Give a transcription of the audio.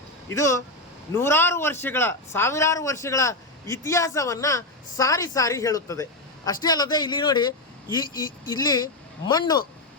ಇದು ನೂರಾರು ವರ್ಷಗಳ, ಸಾವಿರಾರು ವರ್ಷಗಳ ಇತಿಹಾಸವನ್ನು ಸಾರಿ ಸಾರಿ ಹೇಳುತ್ತದೆ. ಅಷ್ಟೇ ಅಲ್ಲದೆ ಇಲ್ಲಿ ನೋಡಿ, ಇಲ್ಲಿ ಮಣ್ಣು.